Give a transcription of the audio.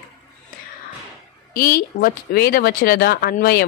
ಈ ವೇದವಚನದ ಅನ್ವಯ.